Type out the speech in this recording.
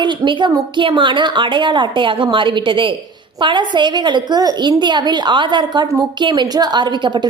மிக முக்கியமான அடையாள அட்டையாக மாறிவிட்டது. பல சேவைகளுக்கு இந்தியாவில் ஆதார் கார்டு முக்கியம் என்று அறிவிக்கப்பட்டுள்ளது.